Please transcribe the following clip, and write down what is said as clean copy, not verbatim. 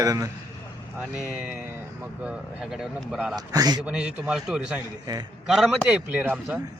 आणि मग ह्या गाड्यावर नंबर आला. त्याची पण ह्याची तुम्हाला स्टोरी सांगितली. करामती आहे प्लेअर आमचा.